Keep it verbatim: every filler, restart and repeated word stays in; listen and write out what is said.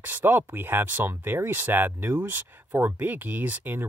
Next up, we have some very sad news for Big E's in